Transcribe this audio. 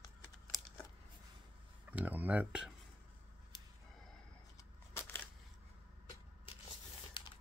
Little note.